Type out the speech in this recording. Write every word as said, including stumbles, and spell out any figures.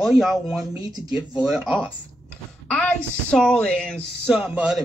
All y'all want me to get voted off. I saw it in some other.